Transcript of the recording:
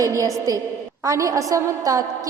असते. आणि असं म्हणतात की.